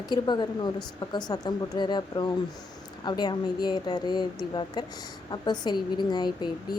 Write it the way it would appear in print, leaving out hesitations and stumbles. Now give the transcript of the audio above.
கிருபாகரன் ஒரு பக்கம் சத்தம் போட்டுறாரு. அப்புறம் அப்படியே அமைதியாயிடுறாரு திவாகர். அப்போ சரி விடுங்க, இப்போ எப்படி